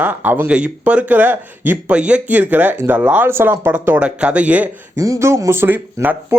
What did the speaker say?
அவங்க இப்போ இயக்கி இருக்கிற இந்த லால் சலாம் படத்தோட கதையே இந்து முஸ்லீம் நட்பு.